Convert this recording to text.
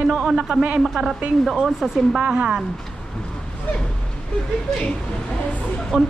Panginoon na kami ay makarating doon sa simbahan.